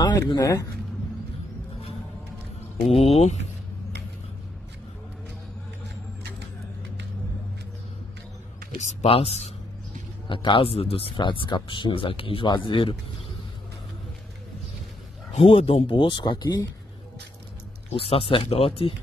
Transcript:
Né? O espaço, a casa dos frades capuchinhos aqui em Juazeiro. Rua Dom Bosco aqui, o sacerdote.